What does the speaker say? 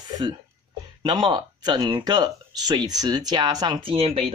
4。那么整个水池加上纪念碑。